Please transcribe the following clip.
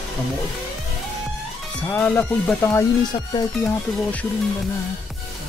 Commode. साला कोई बता ही नहीं सकता है कि यहाँ पे वॉशरूम बना है।